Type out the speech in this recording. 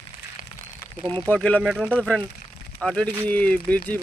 ఒక 30 కిలోమీటర్ ఉంటుంది ఫ్రెండ్ అటు ఇటుకి బ్రిడ్జి.